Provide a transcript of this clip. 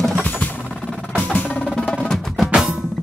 (no speech)